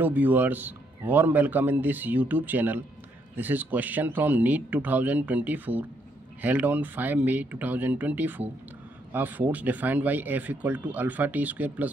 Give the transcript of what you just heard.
Hello viewers, warm welcome in this YouTube channel. This is question from NEET 2024 held on 5 May 2024. A force defined by F equal to alpha t square plus